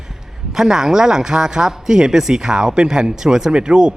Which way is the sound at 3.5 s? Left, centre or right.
Right.